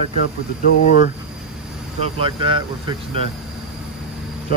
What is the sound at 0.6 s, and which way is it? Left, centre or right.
Speech, left.